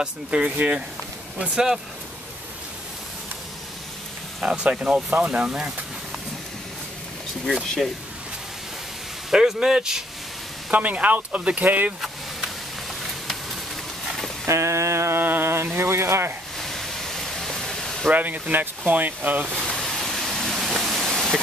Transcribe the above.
Busting through here. What's up? That looks like an old phone down there. It's a weird shape. There's Mitch coming out of the cave. And here we are, arriving at the next point of the